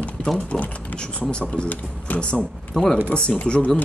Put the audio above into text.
Então, pronto. Deixa eu só mostrar pra vocês aqui a configuração. Então, galera, tá assim, eu tô jogando.